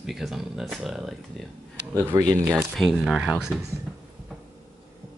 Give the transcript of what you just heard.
Because that's what I like to do. Look, we're getting guys painting our houses.